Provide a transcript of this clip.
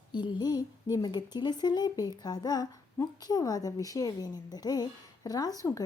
ಇಲ್ಲಿ ನಿಮಗೆ ತಿಳಿಸಲೇಬೇಕಾದ ಮುಖ್ಯವಾದ ವಿಷಯವೇನೆಂದರೆ, ರಾಸುಗಳು.